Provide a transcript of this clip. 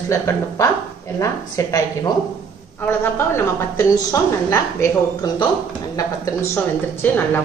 கண்டிப்பாக எல்லாம் செட் ஆகிக்கணும். அவ்வளோதான்ப்பா. நம்ம 10 நிமிஷம் நல்லா வேக விட்டுருந்தோம். நல்லா 10 நிமிஷம் வெந்துருச்சு. நல்லா.